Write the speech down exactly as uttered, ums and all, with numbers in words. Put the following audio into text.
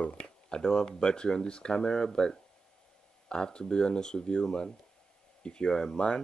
I don't have battery on this camera, but I have to be honest with you, man. If you're a man.